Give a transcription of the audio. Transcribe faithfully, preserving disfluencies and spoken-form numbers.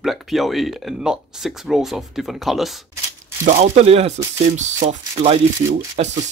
black P L A and not six rolls of different colors. The outer layer has the same soft, glidey feel as the